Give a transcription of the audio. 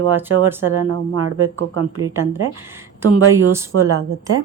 Watch hours ಎಲ್ಲ ನಾವು ಮಾಡಬೇಕು ಕಂಪ್ಲೀಟ್ ಅಂದರೆ ತುಂಬ ಯೂಸ್ಫುಲ್ ಆಗುತ್ತೆ.